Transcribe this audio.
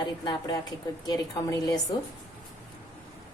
આ રીતના આપણે આખી કેરી ખમણી લેશું.